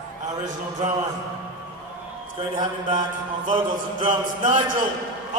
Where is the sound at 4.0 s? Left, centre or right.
Right.